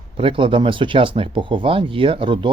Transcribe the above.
Прикладами сучасних поховань є.